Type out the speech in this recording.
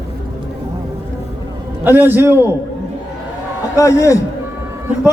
안녕하세요. 아까 이제 금방.